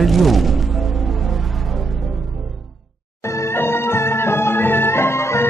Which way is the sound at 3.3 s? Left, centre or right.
Left.